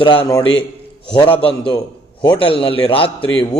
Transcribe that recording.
ನೋಡಿ ಹೊರಬಂದು ಹೋಟೆಲ್ನಲ್ಲಿ ರಾತ್ರಿ.